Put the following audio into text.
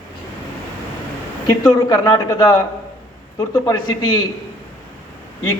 ಕಿತ್ತೂರು ಕರ್ನಾಟಕದ ತುರ್ತು ಪರಿಸ್ಥಿತಿ ಈ.